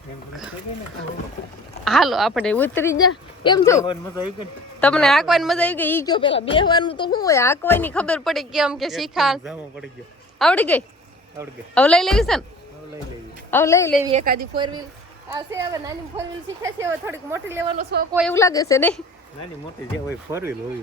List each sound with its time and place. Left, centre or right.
1.8 s a woman's voice: centre
6.1 s a woman's voice: left; by 12.5 s centre
13.5 s a woman's voice: centre
14.1 s speech: right
14.5 s a woman's voice: centre
18.3 s a woman's voice: centre
20.3 s a woman's voice: centre